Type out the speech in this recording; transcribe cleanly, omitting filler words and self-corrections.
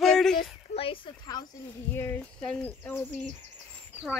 Give this place 1,000 years, then it will be.